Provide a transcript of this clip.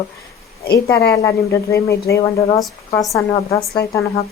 ಈ ಥರ ಎಲ್ಲ ನಿಮ್ಮದು ಡ್ರೀಮ್ ಇದ್ದರೆ ಒಂದು ರೋಸ್ ಕ್ರಾಸ್ ಅನ್ನುವ ಬ್ರಾಸ್ಲೆಟನ್ನು.